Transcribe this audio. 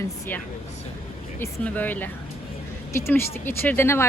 Valencia. İsmi böyle. Gitmiştik. İçeride ne var?